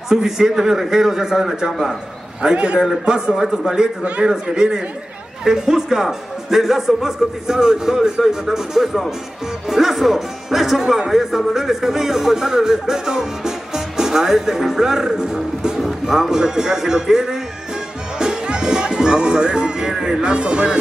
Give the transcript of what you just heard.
Suficiente, mis rejeros, ya saben la chamba. Hay que darle paso a estos valientes vaqueros que vienen en busca del lazo más cotizado de todo el estado de Yucatán, por supuesto. Lazo de Chocman. Ahí está Manuel Escamilla, faltando el respeto a este ejemplar. Vamos a checar si lo tiene. Vamos a ver si tiene el lazo buena.